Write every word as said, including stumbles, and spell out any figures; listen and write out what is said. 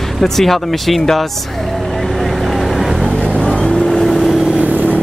Let's see how the machine does.